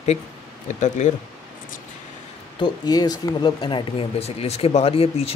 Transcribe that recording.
ठीक, इतना क्लियर। तो ये इसकी मतलब एनाटमी है बेसिकली। इसके बाद ये पीछे।